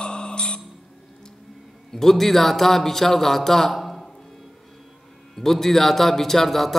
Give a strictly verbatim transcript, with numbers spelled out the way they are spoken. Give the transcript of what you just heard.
बुद्धिदाता विचारदाता, बुद्धिदाता विचारदाता।